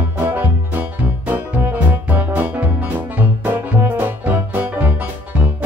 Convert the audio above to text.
(no speech)